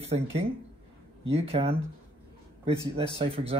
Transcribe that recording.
Thinking, you can, with, let's say for example,